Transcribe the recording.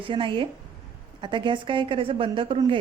नाही आहे. आता गॅस काय करायचं, बंद करून घ्यायचं.